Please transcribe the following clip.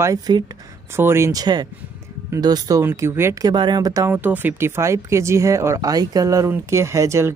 5 feet 4 inch है। दोस्तों उनकी वेट के बारे में बताऊं तो 55 kg है और आई कलर उनके हेजल।